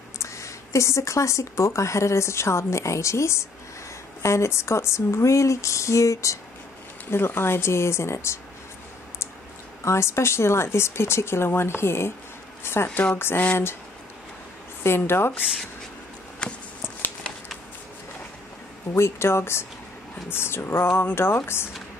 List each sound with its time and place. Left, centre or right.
0.2 s speech: left
7.1 s speech: left
9.8 s speech: left
14.8 s speech: left
16.4 s a sound: centre
18.9 s speech: left